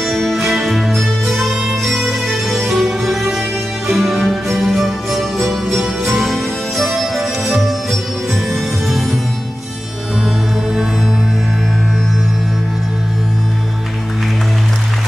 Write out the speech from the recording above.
(no speech)